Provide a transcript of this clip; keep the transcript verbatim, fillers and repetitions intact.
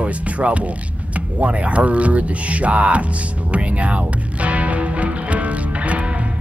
Was trouble when he heard the shots ring out.